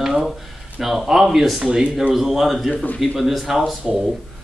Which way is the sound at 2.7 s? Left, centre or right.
Left.